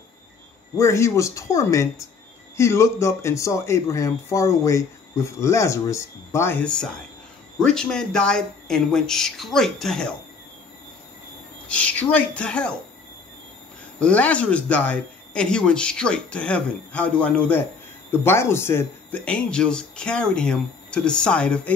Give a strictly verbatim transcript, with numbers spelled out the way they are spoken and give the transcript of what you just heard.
Where he was tormented, he looked up and saw Abraham far away with Lazarus by his side. Rich man died and went straight to hell. Straight to hell. Lazarus died and he went straight to heaven. How do I know that? The Bible said the angels carried him to the side of